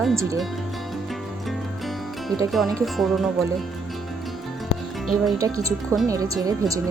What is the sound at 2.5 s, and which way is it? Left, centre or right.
Speech, centre.